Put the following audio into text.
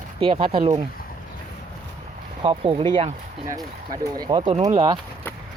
เตี้ยพัทลุง พอปลูกหรือยัง นี่นะมาดูดิ อ๋อตัวนู้นเหรอ?